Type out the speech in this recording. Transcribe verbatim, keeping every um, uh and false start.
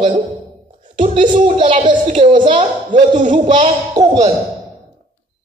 Tout discours de la expliqué ça, yo toujours pas comprendre.